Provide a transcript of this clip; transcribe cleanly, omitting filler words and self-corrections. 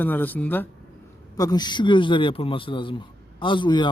Arasında bakın şu gözler yapılması lazım. Az uyan.